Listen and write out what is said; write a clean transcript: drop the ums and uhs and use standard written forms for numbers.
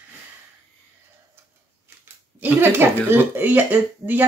Y jak,